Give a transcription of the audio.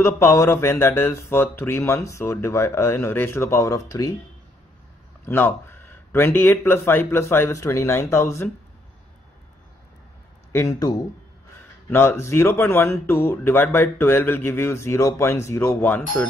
The power of n, that is for 3 months, so divide, raised to the power of 3. Now 28 plus 5 plus 5 is 29,000 into, now 0.12 divided by 12 will give you 0.01, so it